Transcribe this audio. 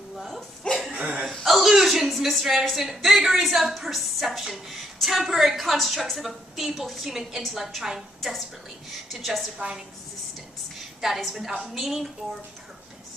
Love? Illusions, Mr. Anderson, vagaries of perception, temporary constructs of a feeble human intellect trying desperately to justify an existence that is without meaning or purpose.